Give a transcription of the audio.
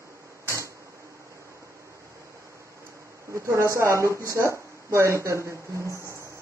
अभी थोड़ा सा आलू के साथ बॉईल कर लेती हूँ।